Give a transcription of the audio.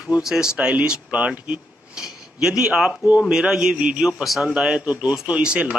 से stylish plant की। यदि आपको मेरा ये वीडियो पसंद आए तो दोस्तों इसे।